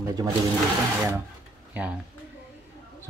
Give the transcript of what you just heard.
Medyo madilim dito. Ayan o. Yan.